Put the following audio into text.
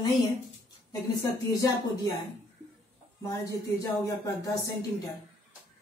नहीं है, लेकिन इसका त्रिज्या आपको दिया है। मान लीजिए त्रिज्या हो गया आपका 10 सेंटीमीटर।